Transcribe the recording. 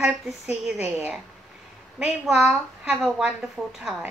Hope to see you there. Meanwhile, have a wonderful time.